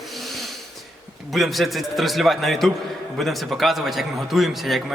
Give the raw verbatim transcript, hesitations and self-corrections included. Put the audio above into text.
Будемо все це транслювати на YouTube, будемо все показувати, як ми готуємося, як ми.